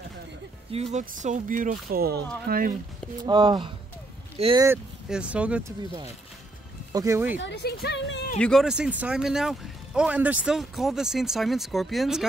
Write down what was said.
You look so beautiful. Hi. Oh, it is so good to be back. Okay, wait. I go to St. Simon. You go to St. Simon now? Oh, and they're still called the St. Simon Scorpions?